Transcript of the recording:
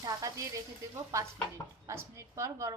ঢাকা দিয়ে রেখে দেবো 5 মিনিট। 5 মিনিট পর গরম।